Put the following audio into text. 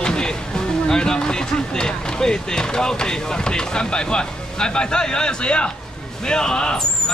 块，来6块、7块、8块、9块、10块，300块。来，白带鱼还有谁要？没有啊。